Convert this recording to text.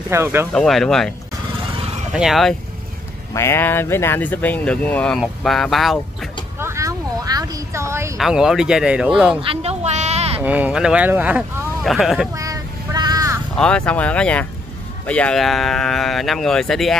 Theo được đâu. Đúng rồi, đúng rồi. Cả nhà ơi, mẹ với Nam đi shopping được một bao. Có áo ngủ, áo đi chơi. Áo ngủ, áo đi chơi đầy đủ luôn. Anh đâu qua. Ừ, anh đâu qua luôn hả? Trời ơi. Ồ, qua bra. Ủa, xong rồi cả nhà. Bây giờ 5 người sẽ đi ăn.